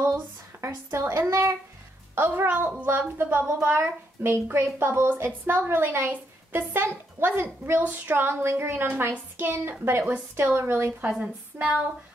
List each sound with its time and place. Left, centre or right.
0.0 s a sound: right
0.9 s a woman's voice: right
2.1 s a woman's voice: right